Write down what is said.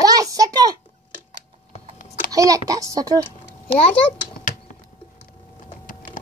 Die, sucker! How you like that, sucker? Is that it?